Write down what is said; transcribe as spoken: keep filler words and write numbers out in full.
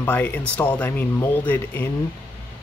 By installed, I mean molded in.